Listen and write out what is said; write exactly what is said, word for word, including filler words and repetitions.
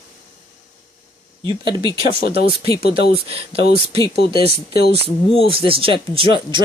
You better be careful of those people, those, those people, that's those wolves that's dressed.